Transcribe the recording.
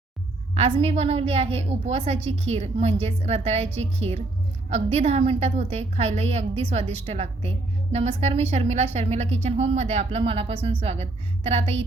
आज मी बनवली आहे उपवासाची खीर, म्हणजेच रताळ्याची खीर. अगदी 10 मिनिटात होते, खायलाही अगदी स्वादिष्ट लागते. नमस्कार, मी शर्मिला, शर्मिला किचन होममध्ये आपलं मनापासून स्वागत. तर आता.